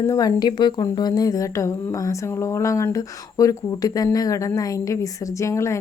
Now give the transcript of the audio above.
ഒന്ന് വണ്ടി പോയി കൊണ്ടുവന്നത് കേട്ടോ. മാസങ്ങളോളം കണ്ട് ഒരു കൂട്ടിൽ തന്നെ കിടന്ന് അതിന്റെ വിസർജ്യങ്ങൾ.